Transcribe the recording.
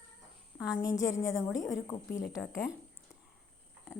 മാങ്ങയും ചെരിഞ്ഞതും കൂടി ഒരു കുപ്പിയിലിട്ട് വെക്കേ.